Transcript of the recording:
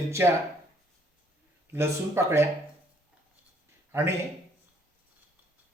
मिरच्या, लसूण पाकळ्या आणि.